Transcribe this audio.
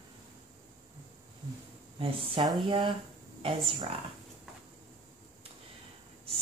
Micelia Ezra.